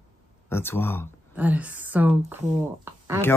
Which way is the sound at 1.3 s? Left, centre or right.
Centre.